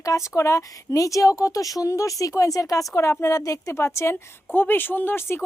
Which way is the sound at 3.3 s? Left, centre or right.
Left.